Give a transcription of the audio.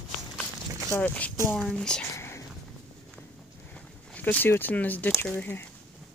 Start exploring. Let's go see what's in this ditch over here.